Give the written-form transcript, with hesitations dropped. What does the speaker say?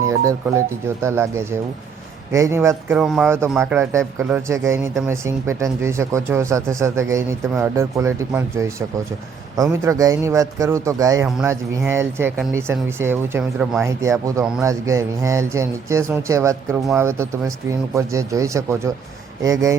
Udder quality જોતા લાગે છે એવું. ગાયની વાત કરવામાં આવે તો માકડા ટાઈપ કલર છે ગાયની. તમે સિંગ પેટર્ન જોઈ શકો છો, સાથે સાથે ગાયની તમે અડર ક્વોલિટી પણ જોઈ શકો છો. હવે મિત્રો, ગાયની વાત કરું તો ગાય હમણાં જ વિહાયેલ છે. કન્ડિશન વિશે એવું છે મિત્રો, માહિતી આપું તો હમણાં જ ગાય વિહાયેલ છે. નીચે શું છે વાત કરવામાં આવે તો તમે સ્ક્રીન ઉપર જે જોઈ શકો છો એ ગાય.